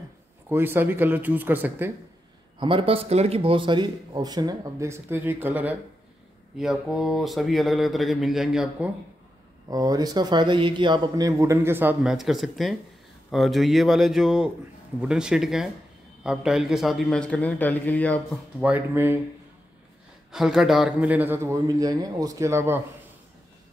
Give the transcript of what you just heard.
कोई सा भी कलर चूज़ कर सकते हैं। हमारे पास कलर की बहुत सारी ऑप्शन है। आप देख सकते हैं जो ये कलर है ये आपको सभी अलग अलग तरह के मिल जाएंगे आपको। और इसका फ़ायदा ये कि आप अपने वुडन के साथ मैच कर सकते हैं। और जो ये वाले जो वुडन शेड के हैं आप टाइल के साथ भी मैच कर लें। टाइल के लिए आप वाइट में हल्का डार्क में लेना चाहते हो वो भी मिल जाएंगे। और उसके अलावा।